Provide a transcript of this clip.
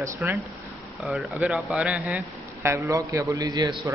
Restaurant. और अगर आप आ रहे हैं हैवलॉक या बोल लीजिए।